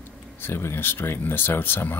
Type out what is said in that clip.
See if we can straighten this out somehow.